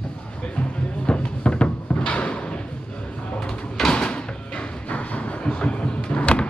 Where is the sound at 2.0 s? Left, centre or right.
Left.